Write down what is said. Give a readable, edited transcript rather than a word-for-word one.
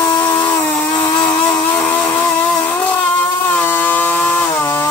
(no speech)